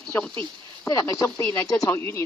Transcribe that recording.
兄弟，这两个兄弟呢，就从云林。